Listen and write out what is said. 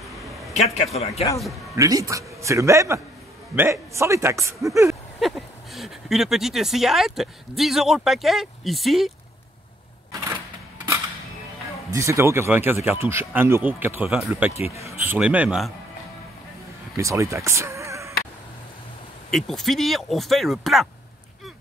4,95 € le litre, c'est le même, mais sans les taxes. Une petite cigarette, 10 € le paquet, ici. 17,95 € la cartouche, 1,80 € le paquet. Ce sont les mêmes, hein, mais sans les taxes. Et pour finir, on fait le plein.